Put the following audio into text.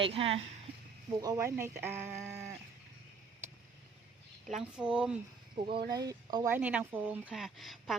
ค่ะ ปลูกเอาไว้ใน ลังโฟมปลูกเอาไว้ในลังโฟมค่ะผัก